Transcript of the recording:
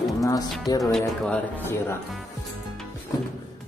У нас первая квартира.